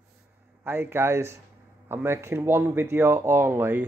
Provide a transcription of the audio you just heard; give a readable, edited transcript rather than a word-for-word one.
Hi guys, I'm making one video only.